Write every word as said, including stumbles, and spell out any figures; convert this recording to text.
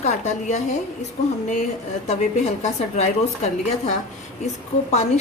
का आटा लिया है, इसको हमने तवे पे हल्का सा ड्राई रोस्ट कर लिया था। इसको पानी।